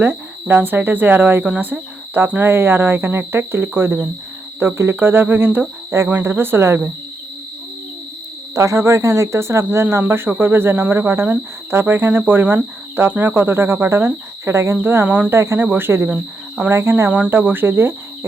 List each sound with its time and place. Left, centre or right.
0.0 s speech: right
1.5 s speech: centre
2.1 s speech: right
8.5 s speech: right
15.0 s speech: centre
15.3 s speech: right